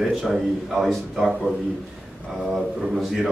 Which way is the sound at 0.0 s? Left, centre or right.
Centre.